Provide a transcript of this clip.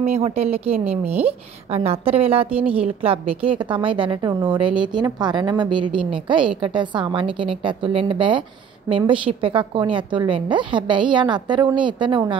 මේ හොටෙල් එකේ නෙමෙයි, නතර වෙලා තියෙන හිල් ක්ලබ් එකේ. ඒක තමයි දැනට නුවරඑළියේ තියෙන පරණම බිල්ඩින් එක. ඒකට සාමාන්‍ය කෙනෙක්ට ඇතුල් වෙන්න බෑ. මෙම්බර්ෂිප් එකක් ඕනි ඇතුල් වෙන්න. හැබැයි එයා නතර වුණේ එතන වුණා.